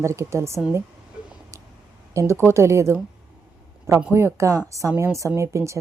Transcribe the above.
అందరికీ తెలిసింది. ఎందుకో తెలియదు, ప్రభు యొక్క సమయం సమీపించే.